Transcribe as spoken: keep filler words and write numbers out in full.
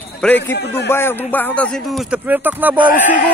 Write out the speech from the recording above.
Para a equipe do bairro, do Bairro das Indústrias. Primeiro toque na bola, o segundo.